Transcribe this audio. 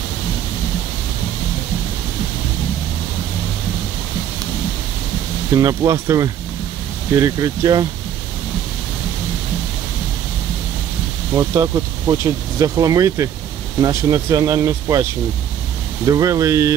Пінопластове перекриття. От так от хочуть захламити нашу національну спадщину. Довели її.